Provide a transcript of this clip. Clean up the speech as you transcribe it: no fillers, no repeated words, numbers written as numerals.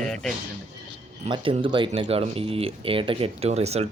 മറ്റെന്ത് ബൈറ്റിനേക്കാളും ഈ ഏട്ടയ്ക്ക് ഏറ്റവും റിസൾട്ട്.